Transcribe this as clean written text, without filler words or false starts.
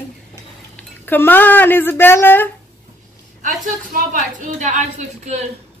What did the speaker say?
Come on, Isabella. I took small bites. Ooh, that ice looks good.